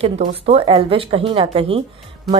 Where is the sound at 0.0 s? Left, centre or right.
Right.